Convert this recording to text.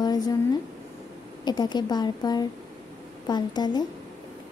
জন্য এটাকে বারবার পাল্টালে।